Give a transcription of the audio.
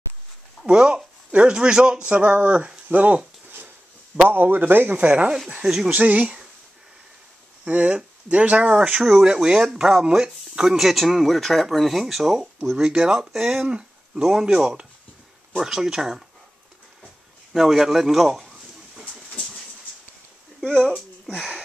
Well, there's the results of our little bottle with the bacon fat on it. As you can see, there's our shrew that we had a problem with. Couldn't catch him with a trap or anything, so we rigged that up and lo and behold, works like a charm. Now we got to let him go. Well,